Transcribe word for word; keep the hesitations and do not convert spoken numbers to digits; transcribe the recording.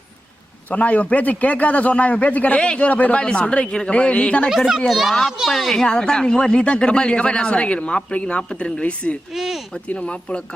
சொன்னா இவன் பேச்சு கேட்காத சொன்னா, இவன் பேச்சு கேட்டா ஏய், கொஞ்சம் போயிடுவான். கபாலி சொல்றேன் கேளு, கபாலி. டேய், நீ தானே கெடுக்கிறியா அதை? மாப்பிள்ளை. நீ அதை தான் நீங்க நீ தான் கெடுக்கிறியா. கபாலி கபாலி, நான் சொல்றேன் கேளு. மாப்பிள்ளைக்கு நாற்பத்தி ரெண்டு வயசு. பாத்தீங்கன்னா மாப்பிள்ளை.